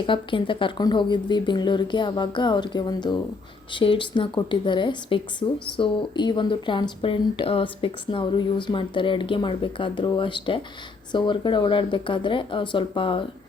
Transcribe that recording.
ಚೆಕಪ್ಗೆ ಅಂತ ಕರ್ಕೊಂಡು ಹೋಗಿದ್ವಿ ಬೆಂಗಳೂರಿಗೆ. ಆವಾಗ ಅವ್ರಿಗೆ ಒಂದು ಶೇಡ್ಸ್ನ ಕೊಟ್ಟಿದ್ದಾರೆ, ಸ್ಪೆಕ್ಸು. ಸೊ ಈ ಒಂದು ಟ್ರಾನ್ಸ್ಪರೆಂಟ್ ಸ್ಪೆಕ್ಸ್ನ ಅವರು ಯೂಸ್ ಮಾಡ್ತಾರೆ ಅಡುಗೆ ಮಾಡಬೇಕಾದ್ರೂ ಅಷ್ಟೇ. ಸೊ ಹೊರ್ಗಡೆ ಓಡಾಡಬೇಕಾದ್ರೆ ಸ್ವಲ್ಪ.